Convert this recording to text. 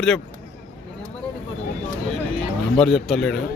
Number చెప్తలేడు.